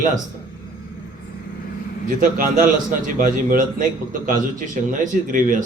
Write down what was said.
असतं. जिथं कांदा लसणाची भाजी मिळत नाही, फक्त काजूची शेंगदाण्याची ग्रेव्ही असते.